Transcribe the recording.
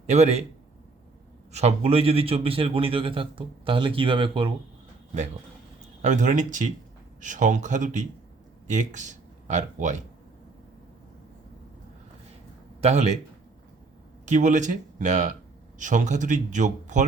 এবারে সবগুলোই যদি 24-এর গুণিতকে থাকতো তাহলে কিভাবে করব? দেখো, আমি ধরে নিচ্ছি সংখ্যা দুটি এক্স আর ওয়াই। তাহলে কি বলেছে না, সংখ্যা দুটির যোগফল।